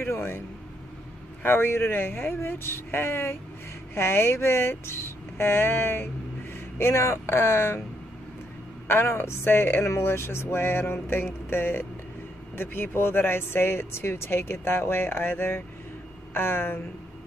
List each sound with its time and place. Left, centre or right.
0.0 s a sound: left
1.4 s speech: left
8.8 s speech: left